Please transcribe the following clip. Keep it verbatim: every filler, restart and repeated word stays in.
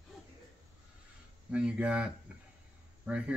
Then you got right here.